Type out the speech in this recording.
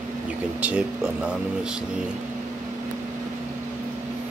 You can tip anonymously.